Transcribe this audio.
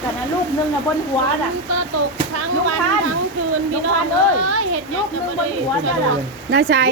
แต่นะลูกหนึ่งนะบนหัวน่ะ ฝนก็ตกทั้งวันทั้งคืนพี่น้องเอ้ยเห็ด ลูกหนึ่งบนหัวน่ะ น่าใช่